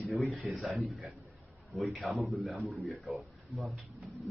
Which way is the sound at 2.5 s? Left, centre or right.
Centre.